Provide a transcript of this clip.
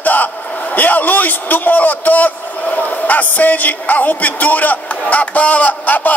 E a luz do Molotov acende a ruptura, a bala, a.